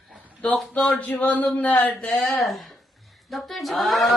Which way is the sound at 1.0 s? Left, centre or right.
Left.